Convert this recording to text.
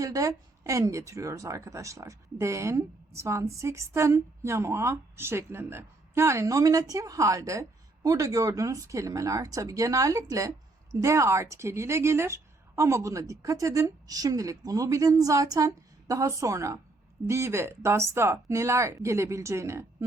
Şekilde en getiriyoruz arkadaşlar. Den 20. Januar şeklinde. Yani nominatif halde burada gördüğünüz kelimeler tabi genellikle der artikeliyle gelir. Ama buna dikkat edin. Şimdilik bunu bilin zaten. Daha sonra die ve das'ta neler gelebileceğini,